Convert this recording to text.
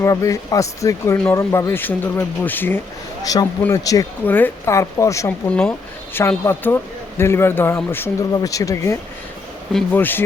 ভাবে আস্তে করে নরমভাবে সুন্দরভাবে বসিয়ে সম্পূর্ণ চেক করে তারপর সম্পূর্ণ শান পাথর ডেলিভারি দেওয়া হয়। আমরা সুন্দরভাবে সেটাকে বসিয়ে।